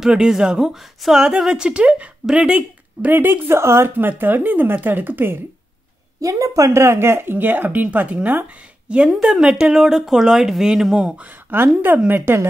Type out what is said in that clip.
Produce ஆகும். So அதை வச்சுட்டு பிரெடிக்ஸ் ஆர்க் மெத்தட்னு இந்த மெத்தடுக்கு பேர். என்ன பண்ணுறாங்க இங்கே அப்படின்னு பார்த்தீங்கன்னா, எந்த மெட்டலோட கொலாய்டு வேணுமோ அந்த மெட்டலை